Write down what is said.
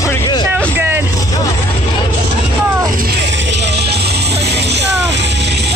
Pretty good. That was good. Oh. Oh.